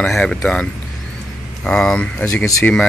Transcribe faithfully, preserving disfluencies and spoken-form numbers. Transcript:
To have it done. Um, as you can see, my